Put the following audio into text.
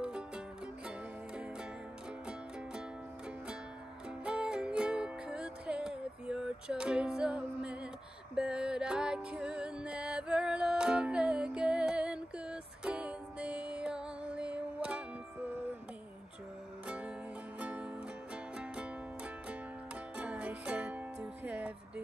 You can. And you could have your choice of men, but I could never love again, 'cause he's the only one for me, Jolene. I had to have this.